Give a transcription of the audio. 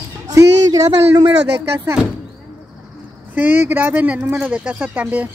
Sí, graban el número de casa. Sí, graben el número de casa también.